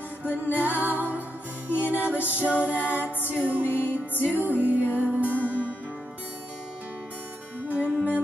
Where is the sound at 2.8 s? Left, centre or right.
Right.